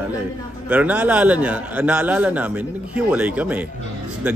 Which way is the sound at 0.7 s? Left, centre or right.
Centre.